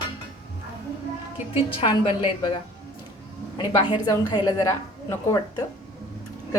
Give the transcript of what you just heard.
किती छान बनले आहेत बघा. आणि बाहेर जाऊन खायला जरा नको वाटतं.